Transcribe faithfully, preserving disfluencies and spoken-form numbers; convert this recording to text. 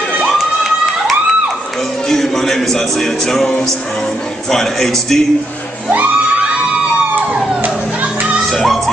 Well, again, my name is Isaiah Jones. Um, I'm part of H D. Shout out to